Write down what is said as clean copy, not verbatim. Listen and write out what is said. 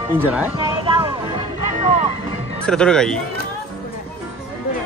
いいんじゃない？それどれがいい？